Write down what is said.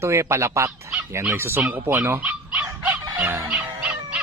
Ito eh, palapat. Yan, no, isusum ko po, no? Yan.